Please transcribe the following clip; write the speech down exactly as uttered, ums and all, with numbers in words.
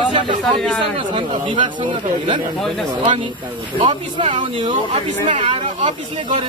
अफिससँग छ नि त, विभागसँग त होइन नि। अनि अफिसमा आउने हो, अफिसमा आएर अफिसले गरे।